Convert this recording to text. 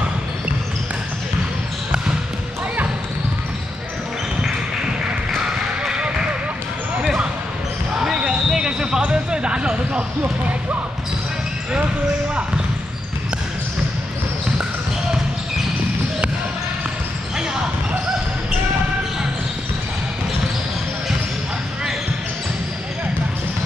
那个是防边最拿手的高度。不要说话。哎呀！